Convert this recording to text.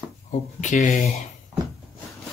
Okay.